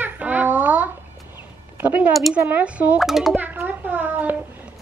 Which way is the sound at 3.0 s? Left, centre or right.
Centre.